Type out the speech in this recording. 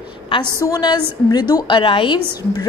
As soon as Mridu arrives,